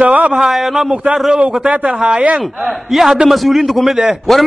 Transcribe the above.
Shabaab haayeenoo Mukhtaar Roobow ka teetal haayeen iyo hadda mas'uuliyiinta ku mid ah. War.